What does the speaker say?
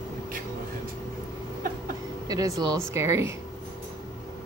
My God. It is a little scary.